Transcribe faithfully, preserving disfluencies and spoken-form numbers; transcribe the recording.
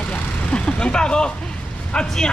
两百块，啊正。